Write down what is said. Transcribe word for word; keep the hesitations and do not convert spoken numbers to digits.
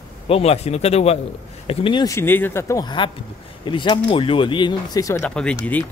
Vamos lá, Chino, cadê o... É que o menino chinês, ele tá tão rápido. Ele já molhou ali, não sei se vai dar pra ver direito.